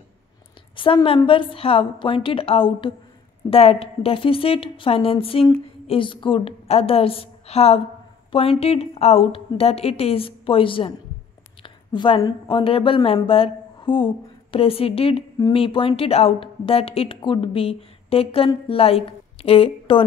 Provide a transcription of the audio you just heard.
Some members have pointed out that deficit financing is good. Others have pointed out that it is poison. One honorable member who preceded me pointed out that it could be taken like a tonic.